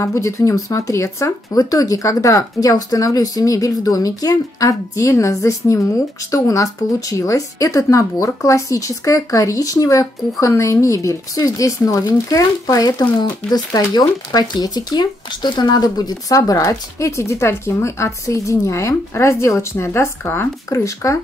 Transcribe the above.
будет в нем смотреться. В итоге, когда я установлю всю мебель в домике, отдельно засниму, что у нас получилось. Этот набор — классическая коричневая кухонная мебель. Все здесь новенькое, поэтому достаем пакетики. Что-то надо будет собрать. Эти детальки мы отсоединяем. Разделочная доска, крышка.